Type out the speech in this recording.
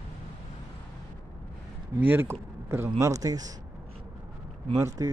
Miércoles, perdón, martes.